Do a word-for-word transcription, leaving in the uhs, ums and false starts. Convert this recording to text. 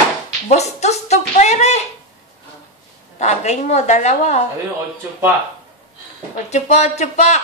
Bastos to pere. Tagay mo, dalawa. Sabi mo, otso pa. Ocho pa, ocho pa.